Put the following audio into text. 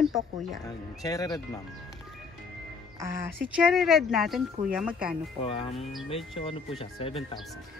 Po, kuya. Cherry red, ma'am. Si cherry red natin, kuya, magkano po? Medyo ano po siya, 7,000.